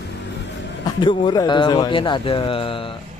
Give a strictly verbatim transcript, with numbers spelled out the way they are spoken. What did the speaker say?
Aduh, murah itu sewanya. Eh, mungkin ada.